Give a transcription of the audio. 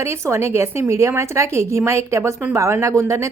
કરીશું અને ગેસની મીડિયમ આંચ રાખી ઘીમાં 1 ટેબલસ્પૂન બાવળના ગુંદરને.